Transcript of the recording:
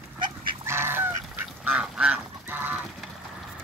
(no speech)